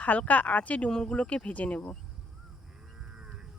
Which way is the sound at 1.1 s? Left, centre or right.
Left.